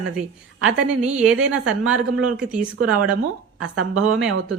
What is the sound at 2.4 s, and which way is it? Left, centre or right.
Speech, centre.